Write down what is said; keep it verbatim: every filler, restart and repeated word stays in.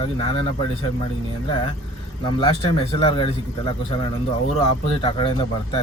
ಹಾಗಾಗಿ ನಾನೇನಪ್ಪ ಡಿಸೈಡ್ ಮಾಡಿದ್ದೀನಿ ಅಂದರೆ, ನಮ್ಮ last time S L R ಗಾಡಿ ಸಿಕ್ಕಿತ್ತಲ್ಲ ಕುಶಾಲಣ್ಣಂದು, ಅವರು ಆಪೋಸಿಟ್ ಆ ಕಡೆಯಿಂದ ಬರ್ತಾ.